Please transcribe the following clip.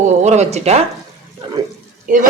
ஊற வச்சுட்டேன். இது.